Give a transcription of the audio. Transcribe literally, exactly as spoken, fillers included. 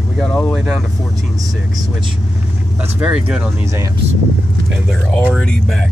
We got all the way down to fourteen six, which that's very good on these amps. And they're already back.